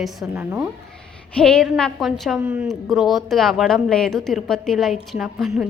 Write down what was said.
చేస్తున్నాను. హెయిర్ నాకు కొంచెం గ్రోత్ అవ్వడం లేదు తిరుపతిలో ఇచ్చినప్పటి నుంచి.